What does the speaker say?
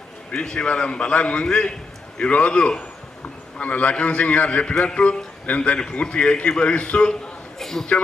BC బలం బలంగా ఉంది. ఈరోజు మన లఖన్ సింగ్ గారు చెప్పినట్టు నేను దాన్ని పూర్తిగా ఏకీభవిస్తూ ముఖ్యమంత్రి.